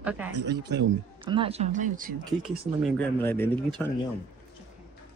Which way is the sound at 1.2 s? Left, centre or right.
Centre.